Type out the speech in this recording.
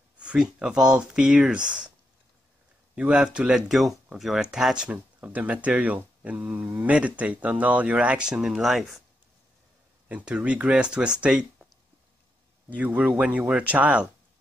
Free of all fears. You have to let go of your attachment of the material and meditate on all your action in life, and to regress to a state you were when you were a child.